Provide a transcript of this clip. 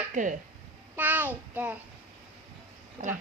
Tiger. Tiger. อะไร